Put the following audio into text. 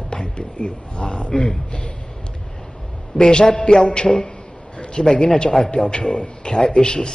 歹朋友啊。袂使飙车，这摆囡仔足爱飙车，骑 S。